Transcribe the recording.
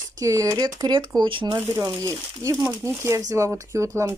Редко-редко очень, но берем ей. И в магните я взяла вот такие вот.